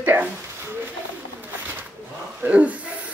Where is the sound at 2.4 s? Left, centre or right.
Centre.